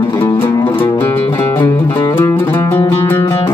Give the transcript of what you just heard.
(no speech)